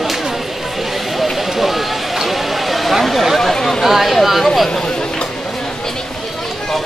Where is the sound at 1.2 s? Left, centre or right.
Centre.